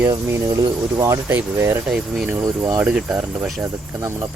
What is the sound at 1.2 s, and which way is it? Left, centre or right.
Speech, right.